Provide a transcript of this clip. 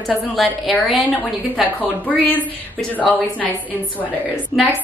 It doesn't let air in when you get that cold breeze, which is always nice in sweaters. Next